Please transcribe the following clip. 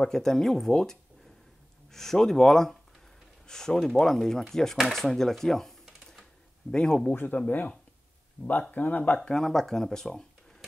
Aqui até 1000 volts. Show de bola. Show de bola mesmo. Aqui as conexões dele aqui, ó. Bem robusto também, ó. Bacana, bacana, bacana, pessoal.